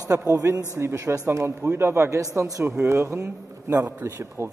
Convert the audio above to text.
Der Provinz, liebe Schwestern und Brüder, war gestern zu hören, nördliche Provinz.